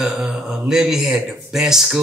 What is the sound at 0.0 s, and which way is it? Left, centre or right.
A man's voice, centre.